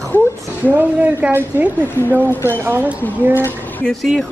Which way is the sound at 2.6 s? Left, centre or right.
Right.